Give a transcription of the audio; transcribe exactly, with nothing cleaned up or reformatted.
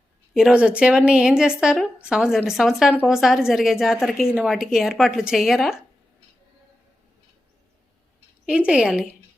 ఈరోజు వచ్చేవన్నీ ఏం చేస్తారు? సంవత్సరం సంవత్సరానికి ఒకసారి జరిగే జాతరకి వాటికి ఏర్పాట్లు చేయరా? ఏం చేయాలి?